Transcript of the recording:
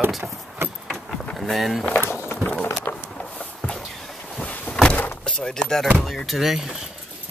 And then, so I did that earlier today.